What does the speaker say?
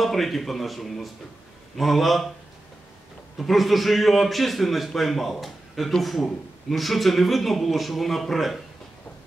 Пройти по нашему мосту? Могла. То просто, що її общественность поймала, эту фуру. Ну що, це не видно було, що вона пре?